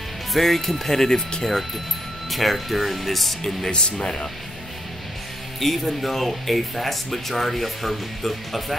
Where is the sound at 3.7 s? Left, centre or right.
Left.